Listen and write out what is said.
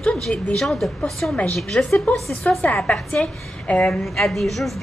Toutes des genres de potions magiques. Je sais pas si ça appartient à des jeux vidéo.